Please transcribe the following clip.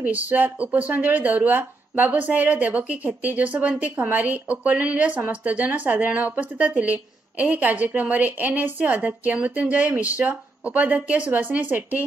ବିଶ୍ୱାଳ, ପୁଷ୍ପାଞ୍ଜଳି ଦରୁଆ, ବାବୁସାହିର ଦେବକୀ କ୍ଷେତି, ଯଶୋବନ୍ତୀ ଖମାରୀ ଓ କଲୋନୀର ସମସ୍ତ ଜନସାଧାରଣ ଉପସ୍ଥିତ ଥିଲେ। ଏହି କାର୍ଯ୍ୟକ୍ରମରେ ଏନ୍ଏସି ଅଧ୍ୟକ୍ଷ ମୃତ୍ୟୁଞ୍ଜୟ ମିଶ୍ର, ଉପାଧ୍ୟକ୍ଷ ସୁଭାଷିନୀ ସେଠୀ।